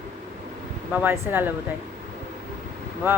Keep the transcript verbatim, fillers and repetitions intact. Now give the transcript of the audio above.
বাবা এসে গেল বোধহয়। বাবা।